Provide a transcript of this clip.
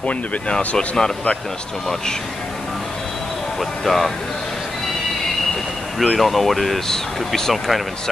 Wind of it now, so it's not affecting us too much. But I really don't know what it is. Could be some kind of insect.